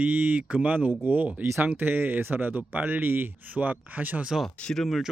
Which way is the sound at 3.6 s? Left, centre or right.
Right.